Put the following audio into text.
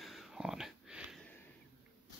On.